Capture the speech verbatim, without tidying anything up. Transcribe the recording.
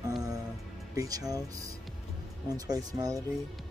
Uh, Beach House, One Twice Melody.